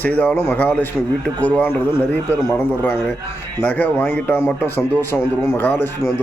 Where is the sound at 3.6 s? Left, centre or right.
Left.